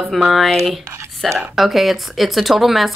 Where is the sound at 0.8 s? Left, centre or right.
Right.